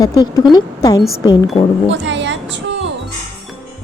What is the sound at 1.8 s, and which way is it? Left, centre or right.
Music, right.